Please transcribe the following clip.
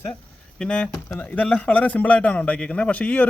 പിന്നെ ഇതെല്ലാം വളരെ സിമ്പിളായിട്ടാണ് ഉണ്ടാക്കിയിരിക്കുന്നത്. പക്ഷേ ഈ ഒരു